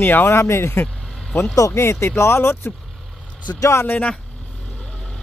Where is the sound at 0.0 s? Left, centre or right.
Left.